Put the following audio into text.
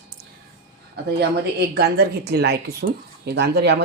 आता यामध्ये एक गाजर घेतलेला आहे किसून. हे गाजर यामध्ये.